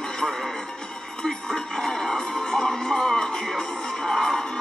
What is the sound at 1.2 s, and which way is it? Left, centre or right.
Music, centre.